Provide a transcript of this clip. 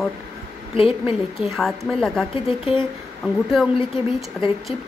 Plate में लेके हाथ में लगा के देखें, अंगूठे उंगली के बीच अगर एक चिप।